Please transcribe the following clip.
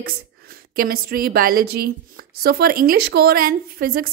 Chemistry, biology. So for English core and physics